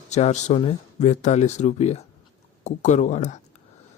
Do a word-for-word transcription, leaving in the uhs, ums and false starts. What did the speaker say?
ચારસો ને બેતાલીસ રૂપિયા. કુકરવાડા.